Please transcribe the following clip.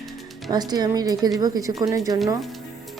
মাছটি আমি রেখে দিব কিছুক্ষণের জন্য।